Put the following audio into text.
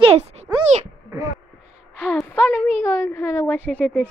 Yes. Yeah. Follow me, go to watch this.